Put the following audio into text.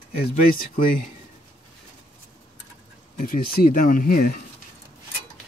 Is basically, if you see down here,